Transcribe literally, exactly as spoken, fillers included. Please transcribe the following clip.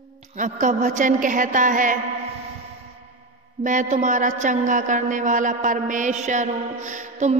आपका वचन कहता है, मैं तुम्हारा चंगा करने वाला परमेश्वर हूँ। तुम।